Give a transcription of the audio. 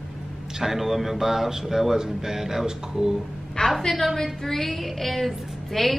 China woman vibe, so that wasn't bad. That was cool. Outfit number 3 is day